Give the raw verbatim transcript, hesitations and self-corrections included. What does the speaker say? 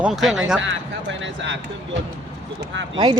ห้องเครื่องกันครับ ภายในสะอาดครับภายในสะอาดเครื่องยนต์สุขภาพดี ไม่